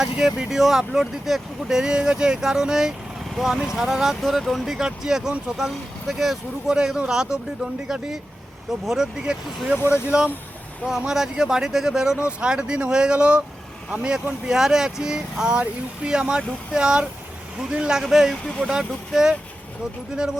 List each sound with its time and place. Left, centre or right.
0.0 s speech: centre; by 10.3 s right
11.1 s speech: centre
18.0 s speech: centre